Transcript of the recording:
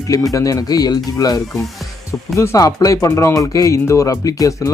Limit வந்து எனக்கு எலிஜிபிளாக இருக்கும். ஸோ புதுசாக அப்ளை பண்ணுறவங்களுக்கு இந்த ஒரு அப்ளிகேஷனில்.